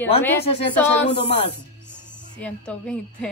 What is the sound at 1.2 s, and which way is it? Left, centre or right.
Speech, left.